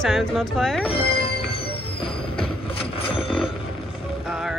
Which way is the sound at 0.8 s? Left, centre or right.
Centre.